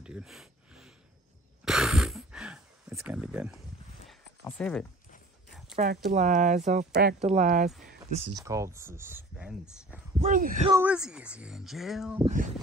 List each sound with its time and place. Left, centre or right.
0.0 s a sound: centre
6.0 s speech: right
7.8 s a sound: centre
8.4 s speech: centre
10.1 s speech: right
10.7 s speech: centre
12.3 s speech: right